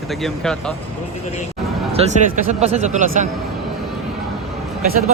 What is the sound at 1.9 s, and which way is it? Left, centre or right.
A man's voice, centre.